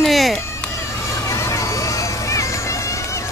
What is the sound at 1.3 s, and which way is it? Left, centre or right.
Run, left.